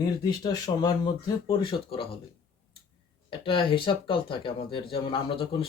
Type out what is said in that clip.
নির্দিষ্ট সময়ের মধ্যে পরিশোধ করা হলে। একটা হিসাবকাল থাকে আমাদের, যেমন আমরা যখন